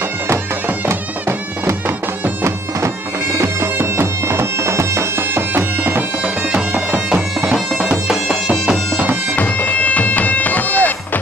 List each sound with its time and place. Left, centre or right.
3.3 s bagpipes: right
6.2 s bagpipes: centre
7.2 s bagpipes: centre
7.8 s music: centre
8.6 s bagpipes: right
9.3 s bagpipes: left